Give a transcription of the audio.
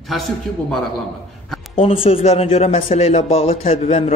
Təəssüf ki, bu maraqlanmır. Onun sözlərinə görə məsələ ilə bağlı təbibə.